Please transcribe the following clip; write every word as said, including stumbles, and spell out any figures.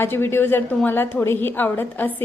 माझे व्हिडिओ जर तुम्हाला थोडेही आवडत असेल.